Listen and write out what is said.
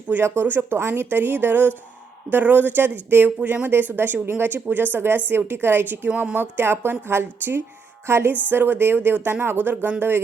पूजा करू शकतो. आणि तरीही दररोजच्या देवपूजेमध्ये सुद्धा शिवलिंगाची पूजा सगळ्यात शेवटी करायची किंवा मग त्या आपण खालीच सर्व देवदेवतांना अगोदर गंध वगैरे.